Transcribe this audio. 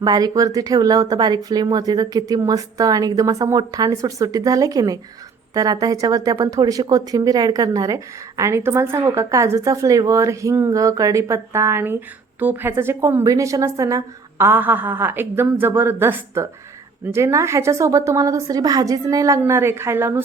बारीकवरती ठेवला होता, बारीक फ्लेमवरती, तर किती मस्त आणि एकदम असा मोठा आणि सुटसुटीत झाला की नाही. तर आता ह्याच्यावरती आपण थोडीशी कोथिंबीर ॲड करणार आहे. आणि तुम्हाला सांगू का, काजूचा फ्लेवर, हिंग, कढीपत्ता आणि तूप ह्याचं जे कॉम्बिनेशन असतं ना, आ हा हा हा, एकदम जबरदस्त. म्हणजे ना ह्याच्यासोबत तुम्हाला दुसरी भाजीच नाही लागणार आहे खायला.